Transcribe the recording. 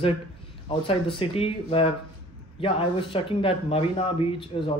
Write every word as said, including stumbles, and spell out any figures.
Outside the city where, yeah, I was checking that Marina Beach is